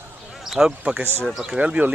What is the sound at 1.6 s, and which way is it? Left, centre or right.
Speech, right.